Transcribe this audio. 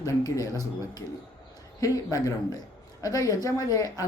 दणके द्यायला सुरुवात केली. हे बॅकग्राऊंड आहे. आता याच्यामध्ये.